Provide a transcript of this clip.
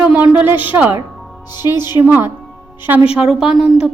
Mandleshwar Shri Srimat Swami Swarupananda.